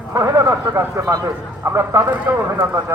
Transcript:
মহিলা দর্শক আজকে মাঠে, আমরা তাদেরকেও অভিনন্দন।